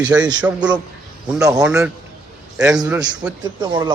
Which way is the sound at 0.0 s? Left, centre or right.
Centre.